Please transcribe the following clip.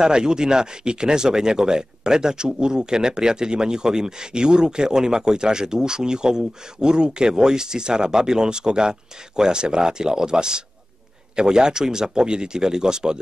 Cara Judina i knezove njegove predaću u ruke neprijateljima njihovim i u ruke onima koji traže dušu njihovu, u ruke vojsci cara Babilonskoga, koja se vratila od vas. Evo ja ću im zapovjediti, veli Gospod.